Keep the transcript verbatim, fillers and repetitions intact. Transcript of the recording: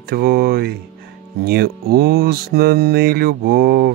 Твой, неузнанный любовью.